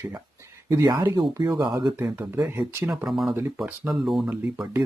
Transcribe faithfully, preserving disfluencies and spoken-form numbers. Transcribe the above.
ಇದು ಯಾರಿಗೆ ಉಪಯೋಗ ಆಗುತ್ತೆ ಅಂತಂದ್ರೆ, ಹೆಚ್ಚಿನ ಪ್ರಮಾಣದಲ್ಲಿ ಪರ್ಸನಲ್ ಲೋನ್ ಅಲ್ಲಿ ಬಡ್ಡಿ.